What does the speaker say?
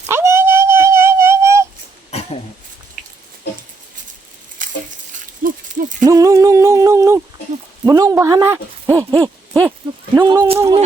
นุ่งนุ่งนุ่งนุ่งนุ่งนุ่ง บ่นุ่งบ่หามาเฮ้เฮ้เฮ้นุ่งนุ่งนุ่งนุ่ง.